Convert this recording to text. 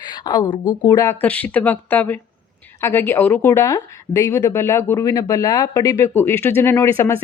ಅವ್ರಿಗೂ ಕೂಡ ಆಕರ್ಷಿತವಾಗ್ತವೆ. ಹಾಗಾಗಿ ಅವರು ಕೂಡ ದೈವದ ಬಲ, ಗುರುವಿನ ಬಲ ಪಡಿಬೇಕು. ಎಷ್ಟು ಜನ ನೋಡಿ ಸಮಸ್ಯೆ.